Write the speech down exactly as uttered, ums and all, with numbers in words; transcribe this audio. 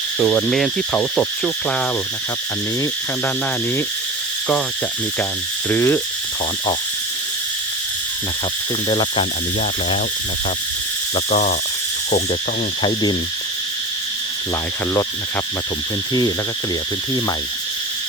ส่วนเมนที่เผาศพชั่วคราวนะครับ อันนี้ข้างด้านหน้านี้ ก็จะมีการรื้อถอนออก นะครับ ซึ่งได้รับการอนุญาตแล้วนะครับ แล้วก็คงจะต้องใช้ดิน หลายคันรถนะครับ มาถมพื้นที่แล้วก็เกลี่ยพื้นที่ใหม่